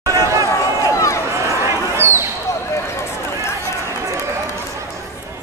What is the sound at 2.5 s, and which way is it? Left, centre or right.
Basketball bounce, left.